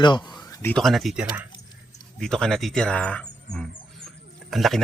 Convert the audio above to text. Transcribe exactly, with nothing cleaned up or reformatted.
Hello, dito ka natitira. Dito ka natitira. Hmm. Ang laki.